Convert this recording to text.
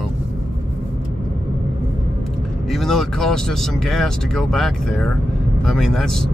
Even though it cost us some gas to go back there, I mean, that's